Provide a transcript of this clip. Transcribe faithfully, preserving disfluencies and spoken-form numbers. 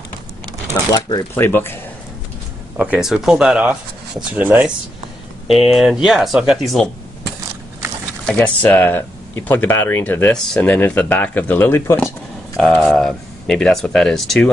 My BlackBerry Playbook. Okay, so we pulled that off. That's really nice. And yeah, so I've got these little, I guess uh, you plug the battery into this and then into the back of the Liliput. Uh, maybe that's what that is too.